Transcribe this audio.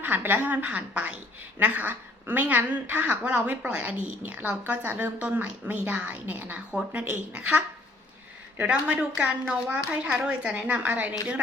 ผ่านไปแล้วให้มันผ่านไปนะคะ ไม่งั้นถ้าหากว่าเราไม่ปล่อยอดีตเนี่ย เราก็จะเริ่มต้นใหม่ไม่ได้ในอนาคตนั่นเองนะคะ เดี๋ยวเรามาดูกันเนาะว่าไพ่ทาโร่จะแนะนำอะไรในเรื่อง